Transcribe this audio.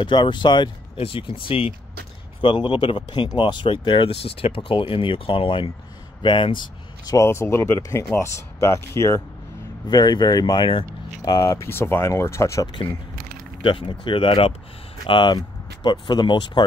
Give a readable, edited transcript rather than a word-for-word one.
The driver's side, as you can see, you've got a little bit of a paint loss right there. This is typical in the Econoline vans, as well as a little bit of paint loss back here. Very, very minor. Piece of vinyl or touch-up can definitely clear that up. But for the most part,